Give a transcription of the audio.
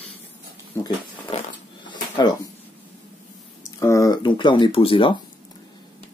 Ok. Alors, donc là on est posé là.